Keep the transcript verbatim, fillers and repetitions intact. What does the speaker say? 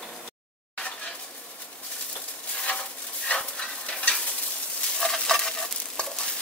(no speech)